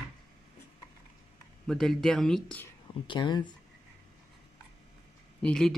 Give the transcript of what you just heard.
Modèle Dermique en 15. Il est